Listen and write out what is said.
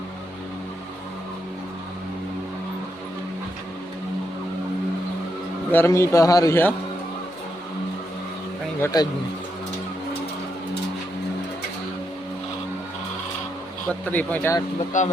ગરમી તો સારી છે, કઈ ઘટે જ નહીં. 32.8 બતાવે.